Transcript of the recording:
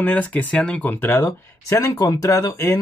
Monedas que se han encontrado en